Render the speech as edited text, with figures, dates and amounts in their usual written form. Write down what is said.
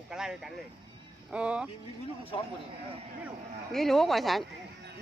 ก็ไล่กันเลย โอ้ มีลูกทั้งสองบ่นี่ มีลูกว่าซั่น